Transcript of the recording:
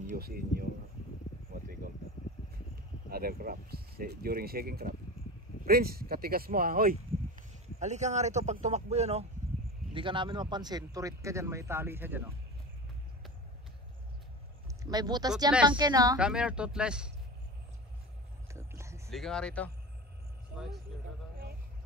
Use in your, what we call that, other crops during second crop. Prince, katigas mo ha. Hoy. Halika nga rito pag tumakbo yun, oh. Hindi ka namin mapansin. Turit ka dyan, may tali siya dyan, oh. May butas dyan, Toothless. Pangkin, oh. Come here, Toothless. Halika nga rito.